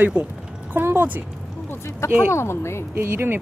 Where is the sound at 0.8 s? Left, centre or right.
Right.